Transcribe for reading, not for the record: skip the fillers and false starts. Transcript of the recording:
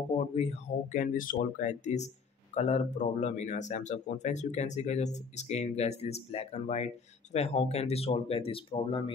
About how can we solve guys this color problem in our Samsung phone. Friends, you can see guys the screen guys is black and white. So how can we solve guys this problem?